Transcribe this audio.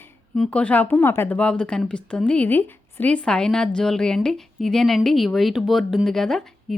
ఇంకో షాపు మా పెద్ద బాబుది కనిపిస్తుంది. ఇది శ్రీ సాయినాథ్ జ్యువెలరీ అండి. ఇదేనండి ఈ వైట్ బోర్డు ఉంది కదా.